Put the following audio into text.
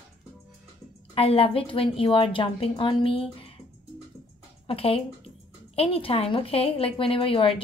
I love it when you are jumping on me, okay? Anytime, okay? Like whenever you are.